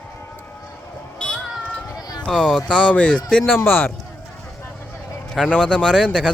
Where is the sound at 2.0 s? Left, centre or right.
Left.